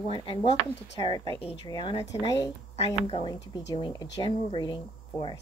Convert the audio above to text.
Everyone, and welcome to Tarot by Adrianna. Tonight I am going to be doing a general reading for